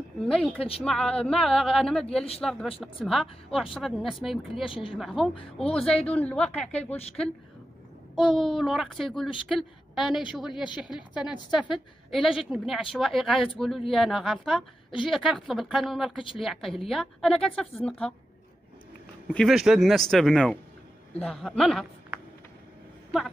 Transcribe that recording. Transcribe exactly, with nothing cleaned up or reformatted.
ما يمكنش مع ما أنا ما دياليش الأرض باش نقسمها، وعشرة الناس ما يمكن لياش نجمعهم، وزايدون الواقع كيقول شكل والوراق تيقولوا شكل. أنا يشوفوا لي شي حل حتى أنا نستافد. الا جيت نبني عشوائي غادي تقولوا لي أنا غلطه، جي كنطلب القانون ما لقيتش اللي يعطيه ليا، أنا جالسة في الزنقة. وكيفاش هاد الناس تبناو؟ لا ما نعرف ما عرف.